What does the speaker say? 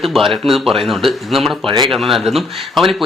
ബാലേട്ടൻ ഇത് പറയുന്നുണ്ട്, ഇത് നമ്മുടെ പഴയ കണ്ണനല്ലെന്നും അവനിപ്പോൾ.